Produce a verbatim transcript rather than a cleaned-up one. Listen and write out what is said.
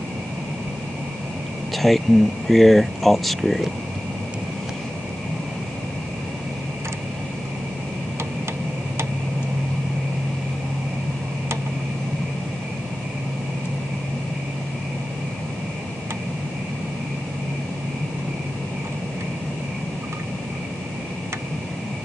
Tighten rear alt screw.